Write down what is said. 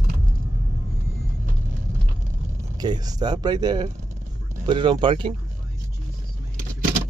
Okay, stop right there. Put it on parking.